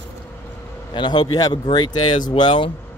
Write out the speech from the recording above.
And I hope you have a great day as well.